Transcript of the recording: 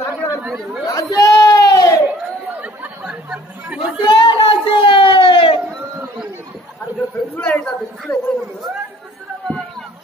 రాజే! రాజే! అరే.